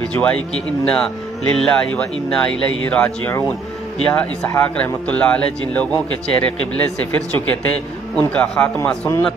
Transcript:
भिजवाई कि इन्ना लिल्लाहि व इन्ना इलैहि राजिऊन। यह इसहाक रहमतुल्लाह अलैह जिन लोगों के चेहरे क़िबले से फिर चुके थे उनका ख़ात्मा सुन्नत।